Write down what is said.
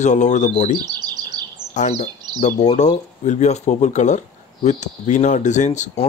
All over the body, and the border will be of purple color with Veena designs on.